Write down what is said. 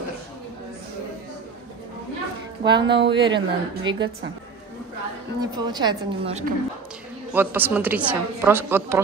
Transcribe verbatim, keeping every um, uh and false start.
Главное, уверенно двигаться. Не получается немножко. Вот посмотрите, просто, вот просто.